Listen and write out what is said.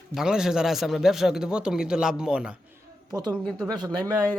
বাংলাদেশে যারা আছে, আমরা ব্যবসা কিন্তু প্রথম কিন্তু লাভ না, প্রথম কিন্তু ব্যবসা নাইমা।